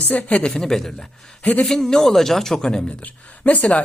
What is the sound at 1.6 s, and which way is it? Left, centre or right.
Speech, centre.